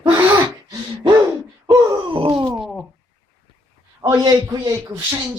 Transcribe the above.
Ojejku, jejku, wszędzie.